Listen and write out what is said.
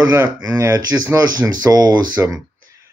Можно чесночным соусом.